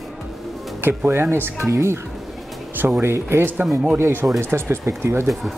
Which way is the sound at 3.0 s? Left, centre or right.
Right.